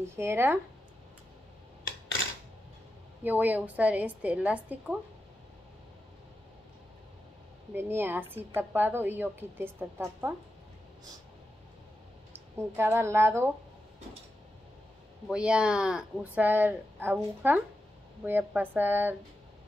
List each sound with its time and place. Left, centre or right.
0.0 s a woman's voice: centre
3.3 s a woman's voice: centre
7.7 s a woman's voice: centre
12.7 s a woman's voice: centre
15.2 s a woman's voice: centre